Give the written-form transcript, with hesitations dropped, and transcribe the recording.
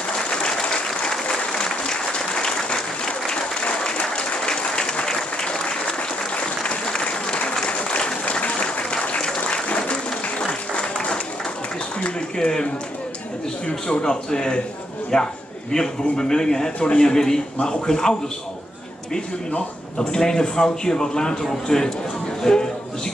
Het is natuurlijk zo dat, ja, wereldberoemde bemiddelingen, hè, Tony en Willy, maar ook hun ouders al. Weten jullie nog? Dat kleine vrouwtje wat later op de